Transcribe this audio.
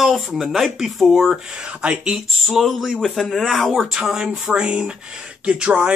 From the night before. I eat slowly within an hour time frame, get dry.